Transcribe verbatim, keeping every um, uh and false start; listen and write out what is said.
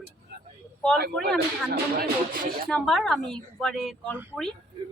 Call করি আমি ধানমন্ডি বত্রিশ নাম্বার, আমি উবারে কল করি।